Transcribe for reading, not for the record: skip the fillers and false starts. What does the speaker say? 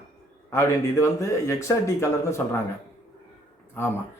அப்படின்ட்டு. இது வந்து எக்ஸாட்டிக் கலர்னு சொல்கிறாங்க. ஆமாம்.